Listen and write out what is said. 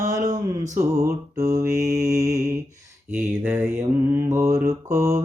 சூட்டுவே. இதயம் ஒரு.